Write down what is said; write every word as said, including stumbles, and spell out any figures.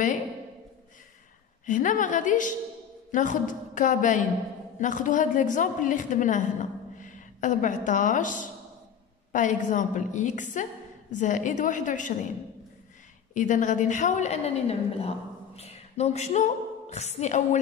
هنا ما غاديش ناخد cas باين، ناخدو هاد l'exemple اللي خدمناه هنا أربعطاش par exemple x زائد واحد وعشرين. إذا غادي نحاول انني نعملها. Donc شنو خصني أول؟